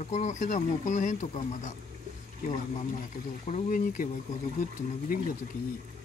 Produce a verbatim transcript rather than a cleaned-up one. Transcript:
この枝もこの辺とかはまだ弱いまんまやけど、これ上に行けば行くほどグッと伸びてきた時に。